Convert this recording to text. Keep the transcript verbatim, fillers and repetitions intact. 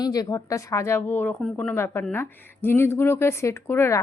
যে ঘরটা সাজাবো ওরকম কোনো ব্যাপার না, জিনিসগুলোকে সেট করে।